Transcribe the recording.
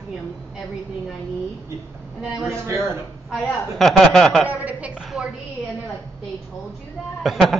Them everything I need. Yeah. And then I went over. Scaring them. I know. And then I went over to Pix4D, and they're like, they told you that?